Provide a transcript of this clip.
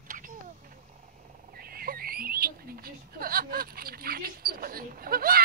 You just put snake.